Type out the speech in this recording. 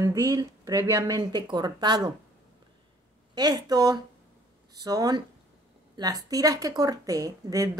Mandil previamente cortado. Estos son las tiras que corté de